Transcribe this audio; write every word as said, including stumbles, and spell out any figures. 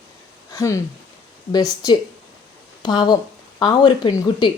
ഹും, best. പാവം ആ ഒരു പെൺകുട്ടി.